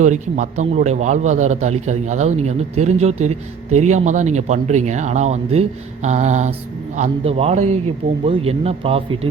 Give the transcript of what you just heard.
வரைக்கும் மற்றவங்களுடைய வாழ்வாதாரத்தை அழிக்காதீங்க. அதாவது நீங்கள் வந்து தெரிஞ்சோ தெரியாமல் தான் நீங்கள் பண்ணுறீங்க. ஆனால் வந்து அந்த வாடகைக்கு போகும்போது என்ன ப்ராஃபிட்டு?